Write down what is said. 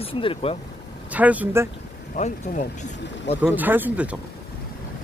순대일 거야? 찰순대? 아니, 잠깐만, 피순대. 그건 찰순대죠.